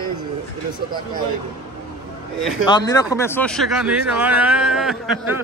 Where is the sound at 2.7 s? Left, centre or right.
Centre.